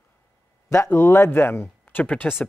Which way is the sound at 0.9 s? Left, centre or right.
Left.